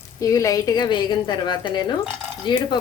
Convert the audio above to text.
ఇవి లైట్గా వేగిన తర్వాత నేను జీడిపప్పు.